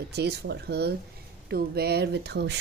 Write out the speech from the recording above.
Purchase for her to wear with her.